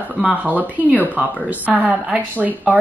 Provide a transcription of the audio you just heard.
My jalapeno poppers. I have actually